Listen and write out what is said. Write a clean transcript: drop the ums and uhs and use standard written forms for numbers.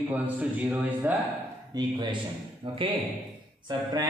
Equals to 0 is the equation. Okay, subtract.